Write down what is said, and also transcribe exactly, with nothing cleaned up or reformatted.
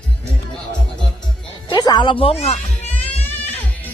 พี่สาวลำวงอ่ะ